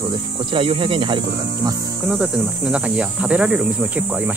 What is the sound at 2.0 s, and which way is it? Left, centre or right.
Speech, centre.